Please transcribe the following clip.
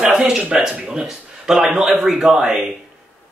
I think it's just better to be honest. But like, not every guy.